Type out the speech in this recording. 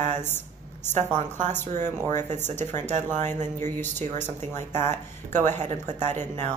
As stuff on Classroom, or if it's a different deadline than you're used to or something like that, go ahead and put that in now.